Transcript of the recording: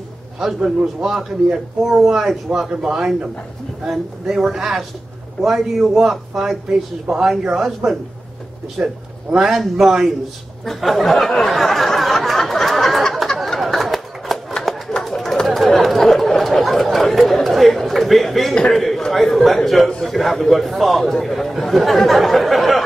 Husband was walking, he had four wives walking behind him, and they were asked, "Why do you walk 5 paces behind your husband?" He said, "Landmines." See, being British, I thought that joke was going to have the word fart in it.